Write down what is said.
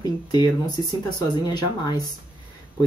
Inteiro, não se sinta sozinha jamais.